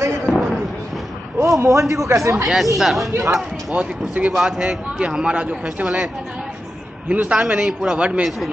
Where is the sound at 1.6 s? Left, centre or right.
Right.